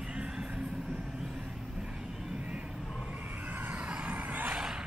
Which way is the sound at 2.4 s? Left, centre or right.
Right.